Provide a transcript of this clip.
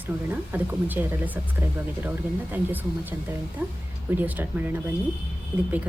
ನೋಡೋಣ. ಅದಕ್ಕೂ ಮುಂಚೆ ಯಾರೆಲ್ಲ ಸಬ್ಸ್ಕ್ರೈಬ್ ಆಗಿದ್ದೀರೋ ಅವ್ರಿಗೆಲ್ಲ thank you so much ಅಂತ ಹೇಳ್ತಾ ವಿಡಿಯೋ ಸ್ಟಾರ್ಟ್ ಮಾಡೋಣ ಬನ್ನಿ. ಇದಕ್ಕೆ.